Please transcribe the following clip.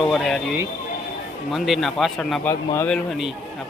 સરોવર છે આ રહ્યું ઈ. મંદિરના પાછળના ભાગમાં આવેલું છે ને ઈ. આ.